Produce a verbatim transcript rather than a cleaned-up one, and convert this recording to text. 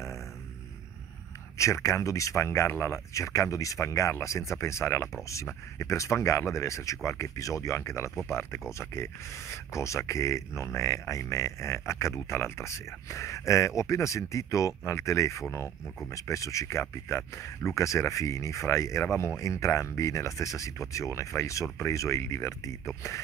Cercando di sfangarla, cercando di sfangarla senza pensare alla prossima, e per sfangarla deve esserci qualche episodio anche dalla tua parte, cosa che, cosa che non è, ahimè, eh, accaduta l'altra sera. Eh, ho appena sentito al telefono, come spesso ci capita, Luca Serafini, fra, eravamo entrambi nella stessa situazione, fra il sorpreso e il divertito.